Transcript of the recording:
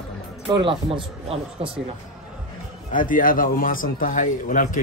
Dhowr iyo 20 mar aan iska siinaa. Aad iyo aadaa umahadsan tahay, walaalkay.